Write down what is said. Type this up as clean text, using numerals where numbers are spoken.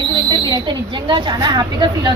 వింటే మీరైతే నిజంగా చాలా హ్యాపీగా ఫీల్.